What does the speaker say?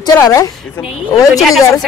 चला रहा है, वो चली जा रहा है।